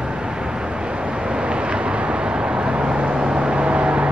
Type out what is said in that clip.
(no speech)